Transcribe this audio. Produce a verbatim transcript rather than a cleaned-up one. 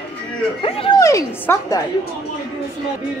What are you doing? Stop that. You gonna wanna get somebody.